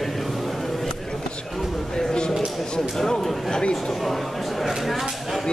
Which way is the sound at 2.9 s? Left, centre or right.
Centre.